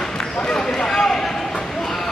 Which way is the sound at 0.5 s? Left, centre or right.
Centre.